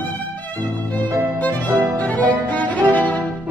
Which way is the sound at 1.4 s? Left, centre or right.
Left.